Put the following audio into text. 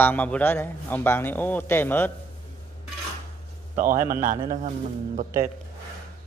າງມາບໍ່ໄດ້ເດ້ ເອົາບາງນີ້ ໂອ້ ແຕກໝົດ. ຕ້ອງເອົາໃຫ້ມັນໜາໜ້ອຍໜຶ່ງ ໃຫ້ມັນບໍ່ແຕກ.